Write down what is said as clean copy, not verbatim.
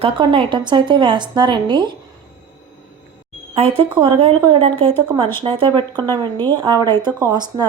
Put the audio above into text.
ఇంకా కొన్ని ఐటమ్స్ అయితే వేస్తున్నారండి. అయితే కూరగాయలు కోయడానికి అయితే ఒక మనిషిని అయితే పెట్టుకున్నామండి. ఆవిడైతే కోస్తున్నారు.